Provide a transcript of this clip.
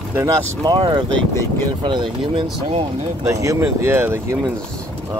They're not smart. If they get in front of the humans. They won't live. The humans, yeah, the humans.